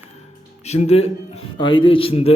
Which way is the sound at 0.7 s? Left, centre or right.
Left.